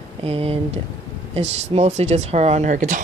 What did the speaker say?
And it's mostly just her on her guitar.